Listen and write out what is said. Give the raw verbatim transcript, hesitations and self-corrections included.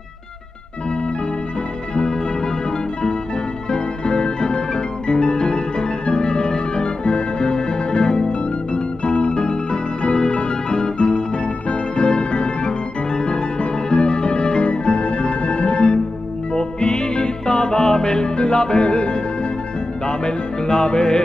Mocita, dame el clavel, dame el clavel.